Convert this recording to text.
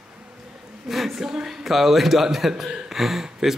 Sorry. KyleA.net.